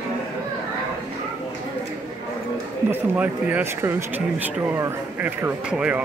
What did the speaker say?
Nothing like the Astros team store after a playoff.